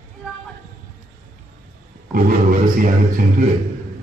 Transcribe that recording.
ஒவ்வொரு வரிசையாக சென்று.